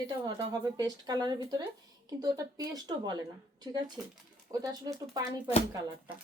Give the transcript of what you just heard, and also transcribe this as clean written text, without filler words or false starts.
এটা ওটা হবে পেস্ট কালারের ভিতরে, কিন্তু ওটা পেস্টও বলে না, ঠিক আছে? ওটা আসলে একটু পানি পানি কালারটা।